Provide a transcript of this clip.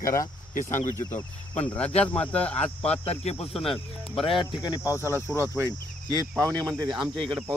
करा हे सांगू इच्छितो. पण राज्यात मात्र आज 5 तारखेपासूनच बऱ्याच ठिकाणी पावसाला सुरुवात होईल. हे पाहुणे म्हणते आमच्या इकडे पाऊस.